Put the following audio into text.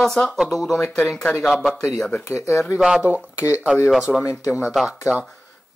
Cosa? Ho dovuto mettere in carica la batteria perché è arrivato che aveva solamente una tacca.